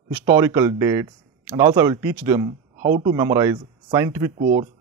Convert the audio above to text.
historical dates, and also I will teach them how to memorize scientific quotes.